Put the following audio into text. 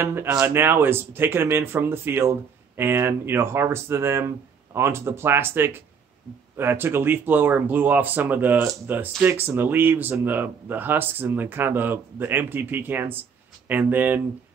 Now is taking them in from the field and, you know, harvesting them onto the plastic. I took a leaf blower and blew off some of the sticks and the leaves and the husks and the kind of the empty pecans, and then